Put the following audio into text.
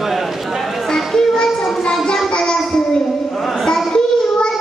Saki wa chamla jam tala suwe. Saki.